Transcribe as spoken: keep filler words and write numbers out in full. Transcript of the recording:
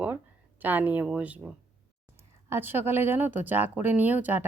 পর চা নিয়ে বসবো। আজ সকালে জানো তো চা করে নিয়েও চাটা।